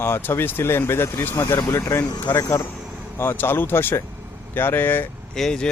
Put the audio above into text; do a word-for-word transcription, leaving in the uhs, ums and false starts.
છવ્વીસથી લઈને બે હજાર ત્રીસમાં જ્યારે બુલેટ ટ્રેન ખરેખર અ, ચાલુ થશે ત્યારે એ જે.